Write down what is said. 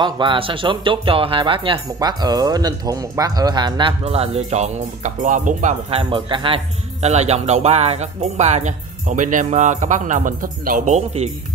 Và sáng sớm chốt cho hai bác nha, một bác ở Ninh Thuận, một bác ở Hà Nam, đó là lựa chọn một cặp loa 4312 MK2. Đây là dòng đầu 3 các 43 nha. Còn bên em các bác nào mình thích đầu 4 thì